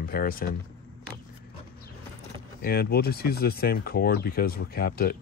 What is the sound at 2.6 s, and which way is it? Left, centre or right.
Speech, left.